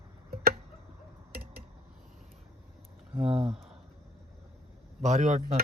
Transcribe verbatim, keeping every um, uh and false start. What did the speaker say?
हां, भारी वाटणार.